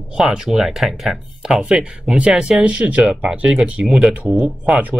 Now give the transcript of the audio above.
画出来看看。好，所以我们现在先试着把这个题目的图画出。